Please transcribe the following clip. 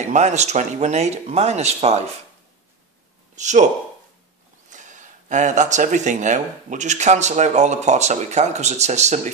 Minus 20, we need minus 5. So, that's everything now. We'll just cancel out all the parts that we can because it says